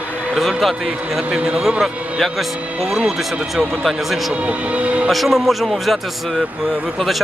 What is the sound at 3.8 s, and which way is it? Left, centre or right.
Speech, centre.